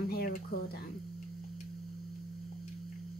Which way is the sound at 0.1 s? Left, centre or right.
Left.